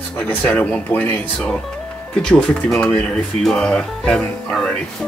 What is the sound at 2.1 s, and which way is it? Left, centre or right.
Speech, centre.